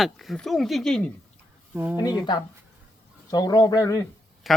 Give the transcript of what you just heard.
มันสูงจริงๆนี่ อันนี้ตัดสองรอบแล้วนี่